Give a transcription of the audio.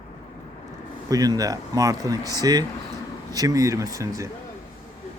Bu gün də martın 2-si 2023-cü il.